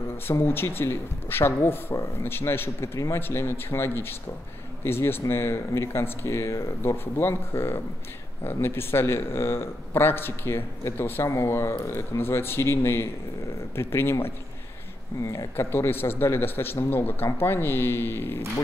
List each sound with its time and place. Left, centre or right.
0.3 s speech: left
11.2 s speech: left
15.5 s speech: left